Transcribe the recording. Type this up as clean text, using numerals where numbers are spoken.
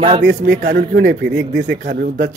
हमारे देश में एक कानून क्यों नहीं फिर? एक देश एक कानून, 10।